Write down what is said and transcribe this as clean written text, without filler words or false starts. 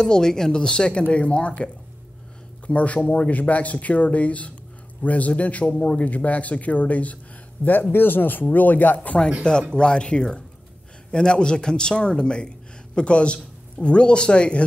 Heavily into the secondary market, commercial mortgage-backed securities, residential mortgage-backed securities. That business really got cranked up right here. And that was a concern to me because real estate has